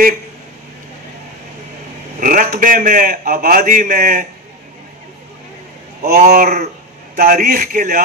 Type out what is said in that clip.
एक रकबे में, आबादी में और तारीख के लिहाज।